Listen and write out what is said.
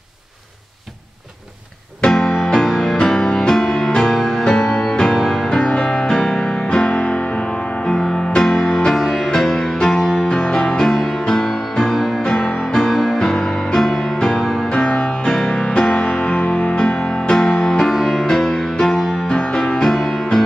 (no speech)